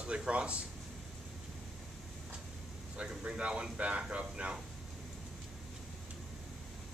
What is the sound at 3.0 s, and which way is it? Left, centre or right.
Speech, right.